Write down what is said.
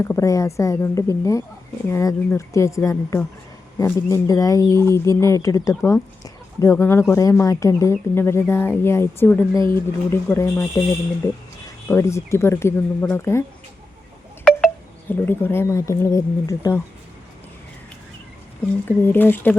ഒക്കെ പ്രയാസമായതുകൊണ്ട് പിന്നെ ഞാനത് നിർത്തി വെച്ചതാണ് കേട്ടോ. ഞാൻ പിന്നെ എന്റേതായ ഈ രീതി തന്നെ ഏറ്റെടുത്തപ്പോൾ രോഗങ്ങൾ കുറേ മാറ്റമുണ്ട്. പിന്നെ ഇവരിതാ ഈ അഴിച്ചു വിടുന്ന ഈ ഇതിലൂടെയും കുറേ മാറ്റം വരുന്നുണ്ട്. അപ്പോൾ അവർ ചിക്കി പെറുക്കി തിന്നുമ്പോഴൊക്കെ അതിലൂടെ കുറേ മാറ്റങ്ങൾ വരുന്നുണ്ട് കേട്ടോ. അപ്പോൾ നിങ്ങൾക്ക് വീഡിയോ ഇഷ്ടപ്പെട്ട.